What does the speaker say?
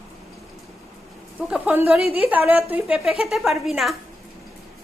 তোকে ফোন ধরিয়ে দিই, তাহলে আর তুই পেঁপে খেতে পারবি না।